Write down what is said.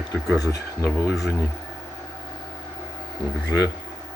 Як то кажуть, наближені вже.